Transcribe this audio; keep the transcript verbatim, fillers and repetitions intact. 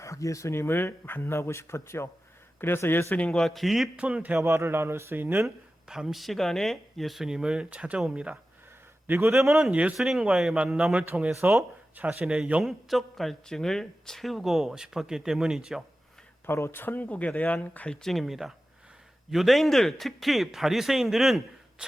예수님을 만나고 싶었죠. 그래서 예수님과 깊은 대화를 나눌 수 있는 밤 시간에 예수님을 찾아옵니다. 니고데모는 예수님과의 만남을 통해서 자신의 영적 갈증을 채우고 싶었기 때문이죠. 바로 천국에 대한 갈증입니다. 유대인들, 특히 바리새인들은.